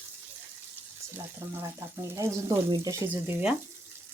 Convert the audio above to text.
चला तर मग आता आपण हिला अजून 2 मिनटं शिजू देऊया.